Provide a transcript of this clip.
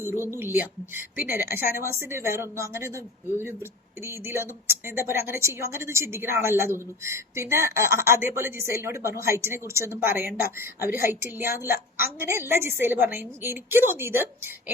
കീറൊന്നുമില്ല. പിന്നെ ഷാനവാസിന് വേറെ ഒന്നും അങ്ങനെയൊന്നും ഒരു രീതിയിലൊന്നും എന്താ പറയുക അങ്ങനെ ചെയ്യും അങ്ങനെയൊന്നും ചിന്തിക്കുന്ന ആളല്ല തോന്നുന്നു. പിന്നെ അതേപോലെ ജിസേലിനോട് പറഞ്ഞു ഹൈറ്റിനെ കുറിച്ചൊന്നും പറയണ്ട, അവര് ഹൈറ്റ് ഇല്ല എന്നുള്ള അങ്ങനെയല്ല ജിസേൽ പറഞ്ഞ. എനിക്ക് തോന്നിയത്.